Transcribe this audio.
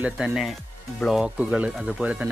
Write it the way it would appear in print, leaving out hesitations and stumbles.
തന്നെ ബ്ലോക്കുകൾ, അതുപോലെ തന്നെ.